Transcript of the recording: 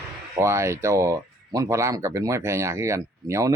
เพราะว่าไอ้เจ้ามนต์พระรามก็เป็นมวยแพ้ยากคือกัน เหนียว